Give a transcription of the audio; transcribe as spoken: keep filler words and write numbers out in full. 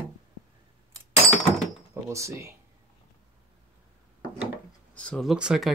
But we'll see. So it looks like I